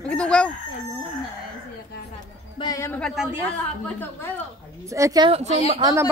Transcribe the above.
Aquí está un huevo. Vaya, ya me faltan 10. Es que son, andan.